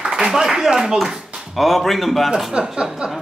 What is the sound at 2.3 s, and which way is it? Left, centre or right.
Speech, right.